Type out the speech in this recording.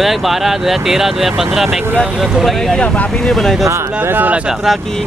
2012, 2013, 2015 maximum 2016 की गाड़ी। आप ही ने बनाई था, हाँ, 16 का, 17 की।